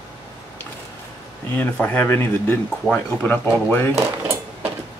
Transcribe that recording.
And if I have any that didn't quite open up all the way,